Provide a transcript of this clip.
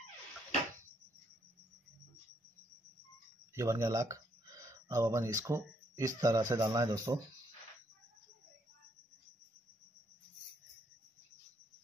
ये बन गया लाख। अब अपन इसको इस तरह से डालना है दोस्तों।